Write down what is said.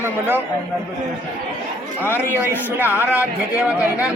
గ్రామములో ఆర్యవైశ్యుల ఆరాధ్య దేవత అయిన.